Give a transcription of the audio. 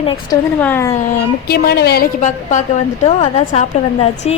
Next வந்து நம்ம முக்கியமான வேலைக்கு பார்க்க வந்துட்டோம். அதான் சாப்பிட வந்தாச்சு.